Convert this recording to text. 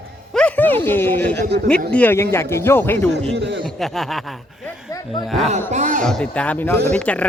เฮ้ยนิดเดียวยังอยากจะโยกให้ดูอีก เอออ่ะเราติดตามพี่น้องตอนนี้จะ